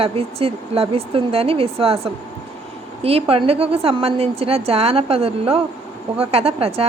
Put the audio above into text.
లభిస్తుందని విశ్వాసం. ఈ పండుగకు సంబంధించిన జానపదుల్లో ఒక కథ ప్రచారంలో.